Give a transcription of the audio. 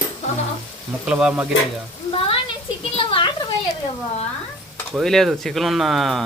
ముక్కలు బాగా మగ్గినాయిగా. బావా, నేను చికెన్ లో వాటర్ పోయలేదు కదా బావా. పోయలేదు, చికెన్ ఉన్న.